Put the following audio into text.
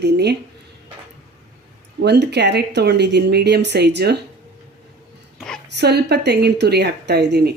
ಒಂದು ಕ್ಯಾರೆಟ್ ತೊಗೊಂಡಿದ್ದೀನಿ, medium size. ಸ್ವಲ್ಪ ತೆಂಗಿನ ತುರಿ ಹಾಕ್ತಾಯಿದ್ದೀನಿ.